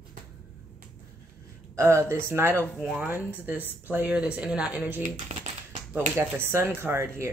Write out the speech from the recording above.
This Knight of Wands, this player, this in and out energy. But we got the Sun card here.